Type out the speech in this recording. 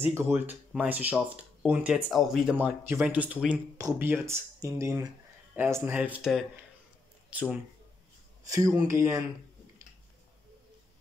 Sieg geholt, Meisterschaft. Und jetzt auch wieder mal Juventus Turin probiert in den ersten Hälfte zum Führung gehen.